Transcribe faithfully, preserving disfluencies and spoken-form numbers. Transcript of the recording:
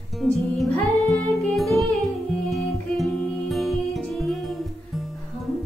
जी भर के देख लीजिए हम।